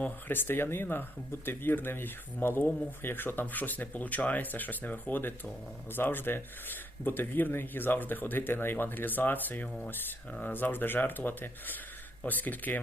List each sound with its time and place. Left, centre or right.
0.3 s speech: left